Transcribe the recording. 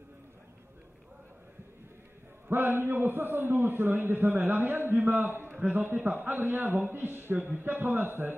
Voilà, le numéro 72 sur le ring des femelles, Ariane Dumas, présentée par Adrien Van Dijk du 87.